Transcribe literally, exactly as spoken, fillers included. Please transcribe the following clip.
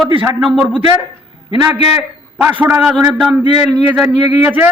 ষাট নম্বর বুথের, এনাকে পাঁচশো টাকা জনের দাম দিয়ে নিয়ে যা নিয়ে গিয়েছে।